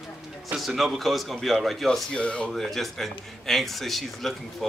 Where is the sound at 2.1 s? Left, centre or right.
Centre.